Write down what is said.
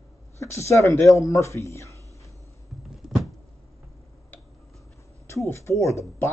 6 of 7, Dale Murphy. 2 of 4, the